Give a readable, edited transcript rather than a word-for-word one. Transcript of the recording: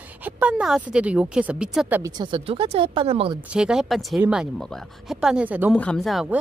햇반 나왔을 때도 욕해서 미쳤다 미쳤어. 누가 저 햇반을 먹는, 제가 햇반 제일 많이 먹어요. 햇반 회사에 너무 감사하고요.